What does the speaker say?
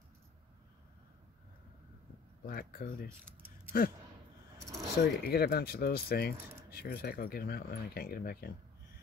Black coated. Huh. So you get a bunch of those things. Sure as heck I'll get them out and then I can't get them back in.